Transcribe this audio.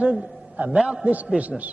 About this business.